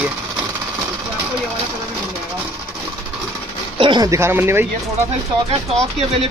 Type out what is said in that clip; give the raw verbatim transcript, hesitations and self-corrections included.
इसमें आपको ये वाला कलर भी मिल जाएगा। दिखाना मन्नी भाई। ये थोड़ा सा स्टॉक है, स्टॉक की अवेलेबल।